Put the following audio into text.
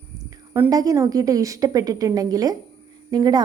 ഉണ്ടാക്കി നോക്കിയിട്ട് ഇഷ്ടപ്പെട്ടിട്ടുണ്ടെങ്കിൽ നിങ്ങളുടെ